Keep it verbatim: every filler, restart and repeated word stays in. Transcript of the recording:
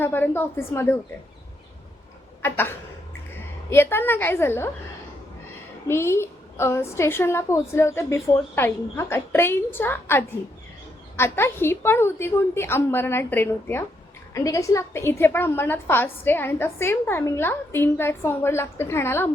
पर्यंत ऑफिसमध्ये होते. आता येताना काय झालं, मी अ, स्टेशनला पोहोचले होते बिफोर टाईम, हा का, ट्रेनच्या आधी. आता ही पण होती कोणती, अंबरनाथ ट्रेन होती हा. आणि ती कशी लागते, इथे पण अंबरनाथ फास्ट आहे आणि त्या सेम टायमिंगला तीन प्लॅटफॉर्मवर लागते ठाण्याला.